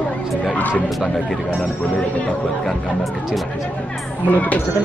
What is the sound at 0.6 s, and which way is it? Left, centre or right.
Speech, left.